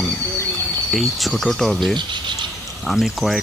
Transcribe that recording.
এই ছোট টবে আমি কয়েক।